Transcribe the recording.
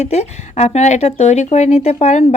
আপনারা এটা তৈরি করে নিতে পারেন।